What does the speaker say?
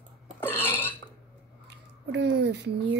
I don't know if near.